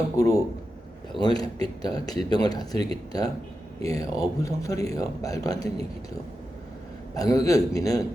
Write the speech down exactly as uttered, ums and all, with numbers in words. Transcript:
방역으로 병을 잡겠다, 질병을 다스리겠다. 예, 어불성설이에요. 말도 안 되는 얘기죠. 방역의 의미는.